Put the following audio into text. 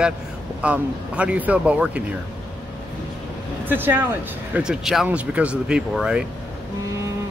How do you feel about working here? It's a challenge. It's a challenge because of the people, right?